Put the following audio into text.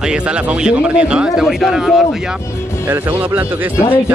Ahí está la familia compartiendo, ¿eh? Este bonito gran almuerzo ya. El segundo plato que es truchita.